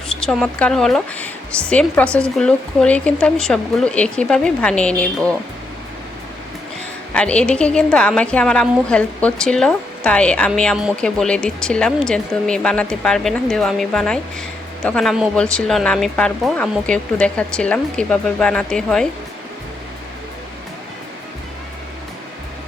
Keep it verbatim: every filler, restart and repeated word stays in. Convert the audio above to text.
চমৎকার হলো। সেম প্রসেসগুলো করেই কিন্তু আমি সবগুলো একইভাবে বানিয়ে নিব। আর এদিকে কিন্তু আমাকে আমার আম্মু হেল্প করছিল, তাই আমি আম্মুকে বলে দিচ্ছিলাম যে তুমি বানাতে পারবে না, দেও আমি বানাই। তখন আম্মু বলছিল না আমি পারবো। আম্মুকে একটু দেখাচ্ছিলাম কিভাবে বানাতে হয়।